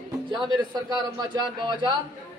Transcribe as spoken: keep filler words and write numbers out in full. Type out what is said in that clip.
जहाँ मेरे सरकार अम्मा जान बाबा जान।